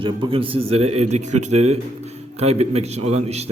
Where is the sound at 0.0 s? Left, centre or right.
Right.